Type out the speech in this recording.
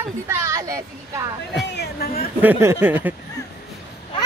Hindi tayo aalis. Sige ka. Naiiyak na nga.